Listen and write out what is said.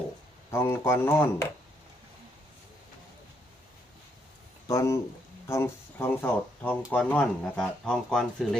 ท่องก่อนนอน ตอนท่องเช้าท่องก่อนนอนแล้วก็ท่องก่อนซื้อเล